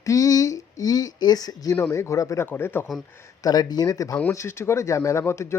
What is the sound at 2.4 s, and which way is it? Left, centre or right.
Speech, left.